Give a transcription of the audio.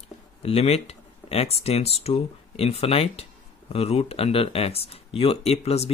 Limit x tends to infinite root under x. Yo a plus.